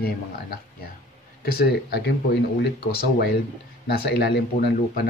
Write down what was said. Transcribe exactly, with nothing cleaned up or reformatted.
Niya yung mga anak niya. Kasi, again po, inuulit ko, sa wild, nasa ilalim po ng lupa.